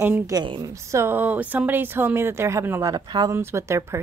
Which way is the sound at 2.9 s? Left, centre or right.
Right.